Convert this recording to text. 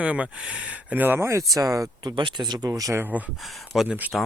Не ламаються. Тут, бачите, я зробив вже його одним штампом.